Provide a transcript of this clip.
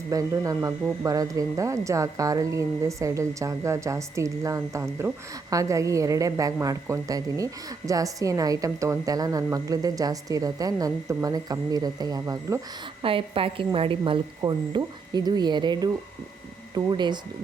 Husband ನನ್ನ ಮಗು ಬರೋದ್ರಿಂದ ಕಾರಲ್ಲಿ ಹಿಂದೆ ಸೈಡಲ್ಲಿ ಜಾಗ ಜಾಸ್ತಿ ಇಲ್ಲ ಅಂತ ಅಂದರು. ಹಾಗಾಗಿ ಎರಡೇ ಬ್ಯಾಗ್ ಮಾಡ್ಕೊತಾ ಇದ್ದೀನಿ. ಜಾಸ್ತಿ ಏನು ಐಟಮ್ ತೊಗೊತಾ ಇಲ್ಲ. ನನ್ನ ಮಗಳದ್ದೇ ಜಾಸ್ತಿ ಇರುತ್ತೆ, ನನ್ನ ತುಂಬಾ ಕಮ್ಮಿ ಇರುತ್ತೆ ಯಾವಾಗಲೂ. ಪ್ಯಾಕಿಂಗ್ ಮಾಡಿ ಮಲ್ಕೊಂಡು ಇದು 2 ಡೇಸ್.